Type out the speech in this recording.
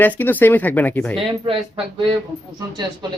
Price কিন্তু সেমই থাকবে নাকি ভাই? সেম প্রাইস থাকবে, কুশন চেঞ্জ করলে।